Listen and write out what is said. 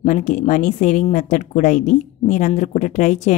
మనకి money saving method కూడా ఇది. మీరందరూ కూడా ట్రై చేయండి.